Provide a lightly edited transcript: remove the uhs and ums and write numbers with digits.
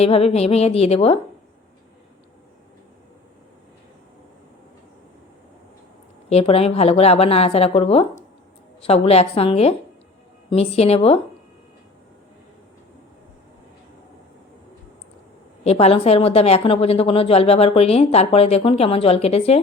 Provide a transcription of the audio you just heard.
এইভাবে ভেঙে ভেঙে দিয়ে দেব। এরপর আমি ভালো করে আবার নাড়াচাড়া করব, সবগুলো একসঙ্গে মিশিয়ে নেব। এই পালং শাকের মধ্যে আমি এখনও পর্যন্ত কোনো জল ব্যবহার করিনি, তারপরে দেখুন কেমন জল কেটেছে।